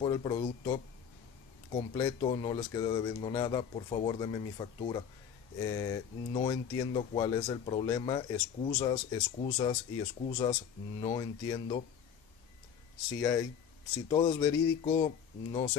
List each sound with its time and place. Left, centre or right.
0.0 s speech: centre
14.0 s speech: centre